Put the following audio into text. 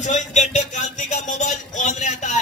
24 घंटे कांति का mobile on रहता है।